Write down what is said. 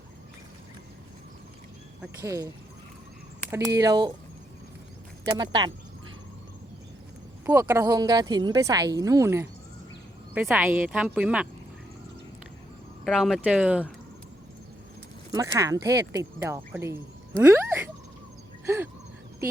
โอเค พอดีเรา จะมาตัด พวกกระทงกระถินไปใส่นู่นเนี่ย ไปใส่ทำปุ๋ยหมัก เรามาเจอ มะขามเทศติดดอกพอดี